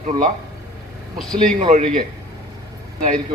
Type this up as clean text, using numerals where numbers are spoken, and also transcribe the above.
മുസ്ലിങ്ങളൊഴികെ ആയിരിക്കും.